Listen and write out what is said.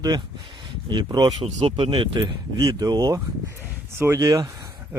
І прошу зупинити відео своє.